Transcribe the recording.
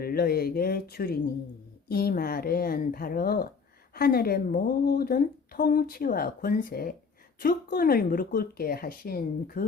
너에게 주리니. 이 말은 바로 하늘의 모든 통치와 권세, 주권을 무릎 꿇게 하신 그